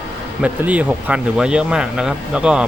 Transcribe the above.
แบตเตอรี่ 6,000 ถือว่าเยอะมากนะครับ แล้วก็